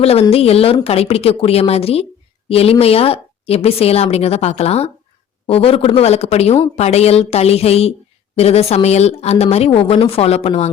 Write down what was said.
வந்து எல்லோரும் கடைபிடிக்கக்கூடிய மாதிரி எளிமையாக எப்படி செய்யலாம் அப்படிங்கிறத பார்க்கலாம். ஒவ்வொரு குடும்ப வழக்கப்படியும் படையல், தளிகை, விரத சமையல் அந்த மாதிரி ஒவ்வொன்றும் ஃபாலோ பண்ணுவாங்க.